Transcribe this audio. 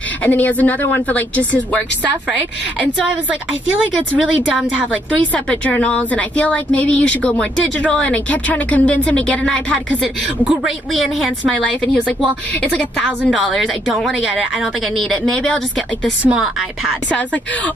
And then he has another one for like just his work stuff, right? And so I was like, I feel like it's really dumb to have like three separate journals, and I feel like maybe you should go more digital. And I kept trying to convince him to get an iPad because it greatly enhanced my life. And he was like, well, it's like $1,000. I don't want to get it. I don't think I need it. Maybe I'll just get like the small iPad. So I was like,